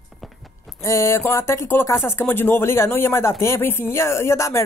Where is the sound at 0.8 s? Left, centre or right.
Left.